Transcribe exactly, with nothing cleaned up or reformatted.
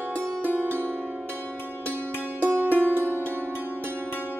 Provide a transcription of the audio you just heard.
(no speech)